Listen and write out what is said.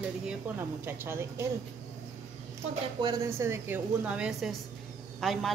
Le dije con la muchacha de él. Porque acuérdense de que uno a veces hay mal.